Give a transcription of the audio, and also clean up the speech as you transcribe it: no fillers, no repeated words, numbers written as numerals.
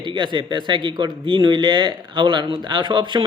ঠিক আছে, পেশা কি কর দিন হইলে আওলার মধ্যে আর সবসময়।